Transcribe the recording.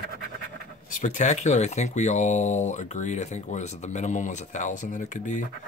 Spectacular, I think we all agreed, I think was the minimum was 1,000 that it could be.